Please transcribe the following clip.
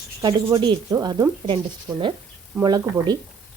കടുക് പൊടി ഇട്ടു, അതും 2 സ്പൂണ്. മുളക് പൊടി.